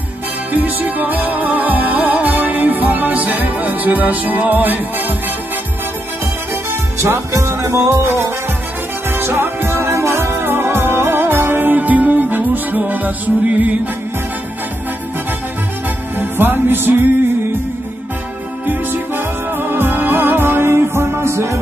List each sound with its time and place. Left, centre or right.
0.5 s music: right
6.5 s music: right
16.2 s music: right
18.7 s music: right